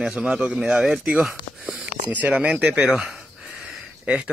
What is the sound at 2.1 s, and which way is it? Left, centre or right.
Speech, right.